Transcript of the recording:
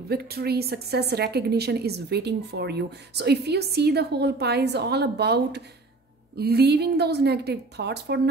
Victory, success, recognition is waiting for you. So if you see, the whole pie is all about leaving those negative thoughts for